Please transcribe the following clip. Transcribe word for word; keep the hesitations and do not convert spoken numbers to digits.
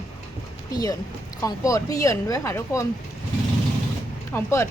พี่เหยินของโปรดพี่เหยินด้วยค่ะทุกคน ของโปรด